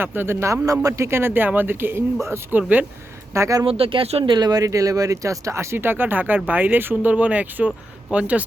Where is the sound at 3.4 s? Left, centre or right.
Right.